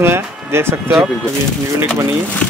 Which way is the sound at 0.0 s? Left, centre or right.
Right.